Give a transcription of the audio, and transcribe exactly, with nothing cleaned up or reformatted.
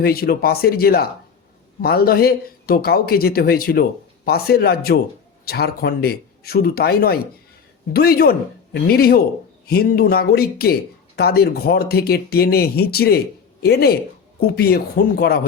হয়েছিল পাশের জেলা মালদহে, তো কাউকে যেতে হয়েছিল পাশের রাজ্য ঝাড়খণ্ডে। শুধু তাই নয়, দুইজন নিরীহ হিন্দু নাগরিককে তাদের ঘর থেকে টেনে হিঁচড়ে এনে কুপিয়ে খুন করা হয়েছে।